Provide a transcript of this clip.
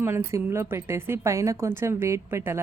మనం సిమ్లో పెట్టేసి పైన కొంచెం వెయిట్ పెట్టాలి.